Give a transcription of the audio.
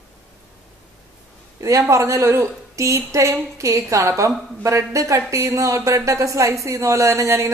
ഇത് ഞാൻ പറഞ്ഞല്ലോ ഒരു ടീ ടൈം കേക്കാണ്. അപ്പം ബ്രെഡ് കട്ട് ചെയ്യുന്ന, ബ്രെഡൊക്കെ സ്ലൈസ് ചെയ്യുന്ന പോലെ തന്നെ ഞാനിങ്ങനെ